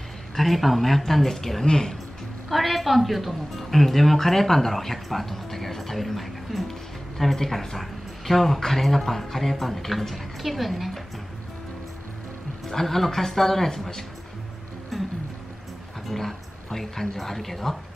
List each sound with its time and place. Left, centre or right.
0.4 s a woman's voice: centre
2.5 s a woman's voice: centre
12.6 s a man's voice: centre
14.9 s music: centre
16.1 s speech: centre